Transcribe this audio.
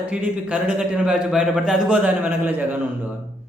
TDP కరడు కట్టిన batch బయటపడితే అదిగో దాని వెనకలే జగన్ ఉండు.